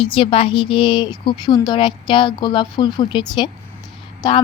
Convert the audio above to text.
এই যে বাহিরে খুব সুন্দর একটা গোলাপ ফুল ফুটেছে। তা।